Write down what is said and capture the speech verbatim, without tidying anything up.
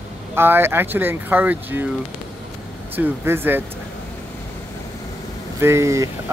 I actually encourage you to visit the